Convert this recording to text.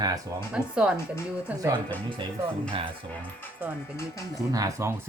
52 มันซ่อนกันอยู่ทางใด ซ่อนกันอยู่ใส่052 ซ่อนกันอยู่ทางใด 052